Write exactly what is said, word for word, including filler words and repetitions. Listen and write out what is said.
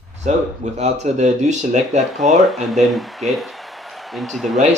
So without further ado, select that car and then get into the race.